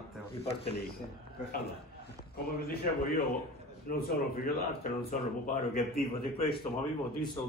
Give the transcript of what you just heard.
Di Partinico. Allora, come vi dicevo, io non sono figlio d'arte, non sono puparo che vivo di questo, ma vivo di